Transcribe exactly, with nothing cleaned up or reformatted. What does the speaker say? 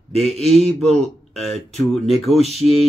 They're able uh, to negotiate.